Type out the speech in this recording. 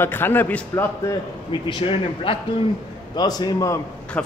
Cannabisplatte mit den schönen Platteln. Da sehen wir.